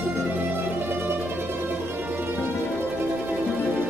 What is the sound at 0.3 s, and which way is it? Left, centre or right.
Mandolin, right.